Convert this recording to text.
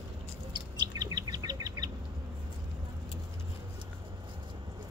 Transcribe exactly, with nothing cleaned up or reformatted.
(no speech)